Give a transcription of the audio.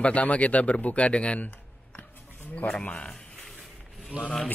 Pertama kita berbuka dengan korma.